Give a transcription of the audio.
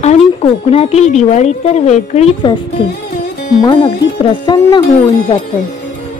आणि कोकणातील दिवाळी तर वेगळीच असते, मन अगदी प्रसन्न होऊन जातं.